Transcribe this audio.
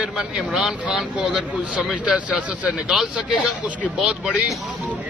Chairman Imran Khan को अगर कोई समझता है सियासत से निकाल सकेगा, उसकी बहुत बड़ी।